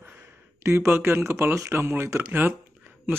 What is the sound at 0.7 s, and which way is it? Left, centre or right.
Speech, right.